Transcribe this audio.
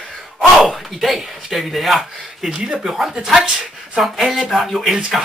Og i dag skal vi lære det lille berømte trick, som alle børn jo elsker.